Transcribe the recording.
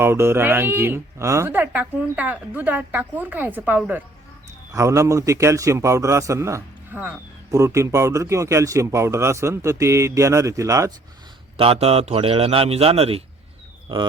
Powder आणि आणखीन हा? दुधात टाकून खायचं पावडर. हाव ना, मग ते कॅल्शियम पावडर असेल ना? हा. प्रोटीन पावडर किंवा कॅल्शियम पावडर असेल तर ते देणार आहे तिला आज. तर आता थोड्या वेळानं आम्ही जाणार आहे.